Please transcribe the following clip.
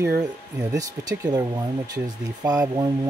Here, you know, this particular one, which is the 511.